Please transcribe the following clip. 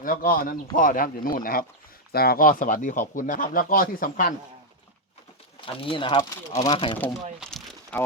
แล้วก็อันนั้นพ่อนะครับอยู่นู่นนะครับแต่ก็สวัสดีขอบคุณนะครับ แล้วก็ที่สำคัญ อันนี้นะครับ เอามาให้ผม เอา